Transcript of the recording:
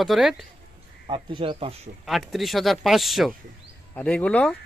কত রেট? 38,500। 38,500। আর এগুলো?